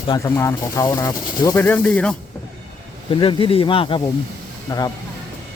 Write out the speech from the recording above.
การทำงานของเขานะครับ ถือว่าเป็นเรื่องดีเนาะ เป็นเรื่องที่ดีมากครับผมนะครับ